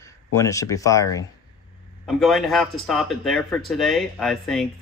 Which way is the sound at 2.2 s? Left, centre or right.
Centre.